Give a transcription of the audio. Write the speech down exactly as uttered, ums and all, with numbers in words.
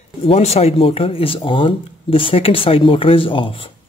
One side motor is on, the second side motor is off.